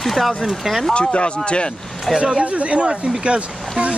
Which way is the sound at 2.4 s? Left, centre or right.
Right.